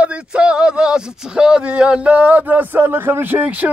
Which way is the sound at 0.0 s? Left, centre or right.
Centre.